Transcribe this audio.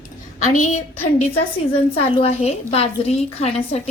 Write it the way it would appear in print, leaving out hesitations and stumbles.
आणि थंडीचा सीझन चालू आहे, बाजरी खाण्यासाठी.